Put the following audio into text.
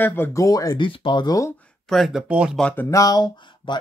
Have a go at this puzzle. Press the pause button now. But